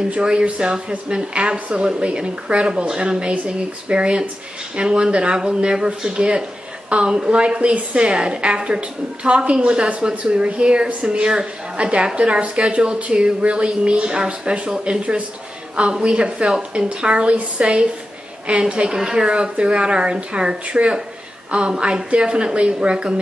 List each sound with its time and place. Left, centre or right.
0.2 s a woman's voice: right